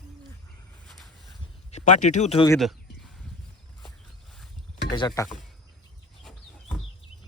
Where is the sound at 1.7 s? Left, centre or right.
Centre.